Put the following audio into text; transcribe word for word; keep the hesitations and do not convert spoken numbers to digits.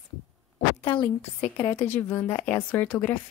O talento secreto de Wanda é a sua ortografia.